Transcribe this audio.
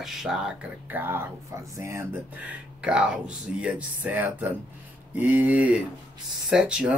Chácara, carro, fazenda, carros e etc. E 7